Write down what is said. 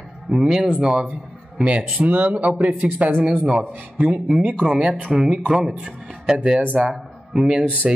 menos 9 metros. Nano é o prefixo para 10 a menos 9. E um micrômetro é 10 a menos 6.